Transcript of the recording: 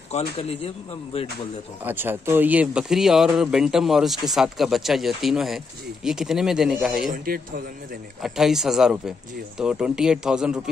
Call कर लीजिए, मैं रेट बोल देता हूँ। अच्छा, तो ये बकरी और बेंटम और उसके साथ का बच्चा जो तीनों है, ये कितने में देने का है? ये 28,000 में देने का। 28,000 रुपये। जी। तो 28,000 रुपीज़।